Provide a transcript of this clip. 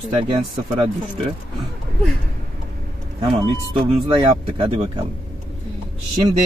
Göstergen sıfıra düştü. Tamam, ilk stopumuzu da yaptık. Hadi bakalım. Şimdi.